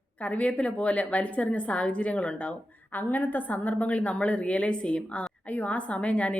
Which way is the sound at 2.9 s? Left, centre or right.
Left.